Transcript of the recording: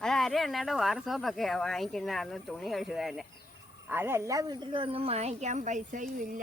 അത് അര എണ്ണയുടെ വാർസോപ്പൊക്കെയാണ് വാങ്ങിക്കുന്നതാണ് തുണി കഴുകാൻ. അതെല്ലാ വീട്ടിലും ഒന്നും വാങ്ങിക്കാൻ പൈസയും ഇല്ല.